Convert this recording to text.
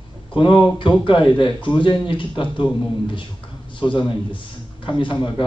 この教会で偶然に来たと思うんでしょうか。そうじゃないんです。神様が。